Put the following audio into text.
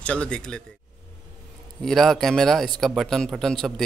चलो देख लेते हैं। ये रहा कैमरा, इसका बटन फटन सब।